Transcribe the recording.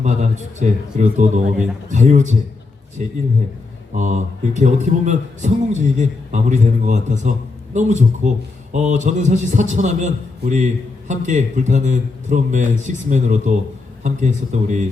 한마당 축제 그리고 또 농어민 가요제 제1회 이렇게 어떻게 보면 성공적이게 마무리되는 것 같아서 너무 좋고 저는 사실 사천하면 우리 함께 불타는 트롯맨 식스맨으로 또 함께 했었던 우리.